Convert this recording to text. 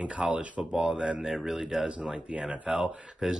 In college football than there really does in like the NFL, because